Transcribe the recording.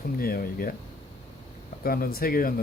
톱니예요, 이게. 아까는 3개였는데.